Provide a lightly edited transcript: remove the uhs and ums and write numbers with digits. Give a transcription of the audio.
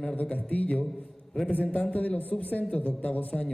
Leonardo Castillo, representante de los subcentros de octavos años.